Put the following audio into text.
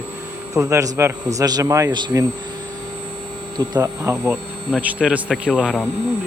Кладеш зверху, зажимаєш, він тут, вот, на 400 кг. Ну,